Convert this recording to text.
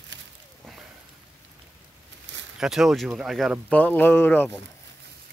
Like I told you, I got a buttload of them.